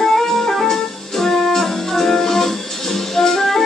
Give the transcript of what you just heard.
(no speech)